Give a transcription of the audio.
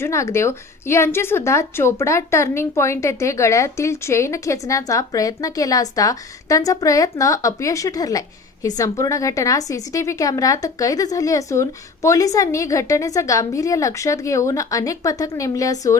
नागदेव यांची सुद्धा Chopra turning point येथे गळ्यातील चेन खेचण्याचा प्रयत्न केला असता त्यांचा प्रयत्न अपयशी ठरलाय. ही संपूर्ण घटना सीसीटीव्ही कॅमेऱ्यात कैद झाली असून पोलिसांनी घटनेचं गांभीर्य लक्षात घेऊन अनेक पथक नेमले असून.